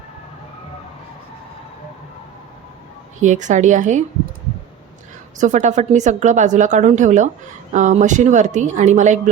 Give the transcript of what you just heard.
ही एक साडी आहे. सो फटाफट मी सगळं बाजूला काढून ठेवलं मशीनवरती आणि मला एक.